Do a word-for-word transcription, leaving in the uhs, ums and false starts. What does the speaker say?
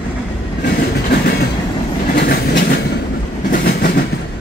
(no speech)